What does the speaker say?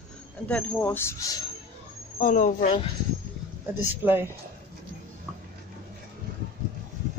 And dead wasps all over the display.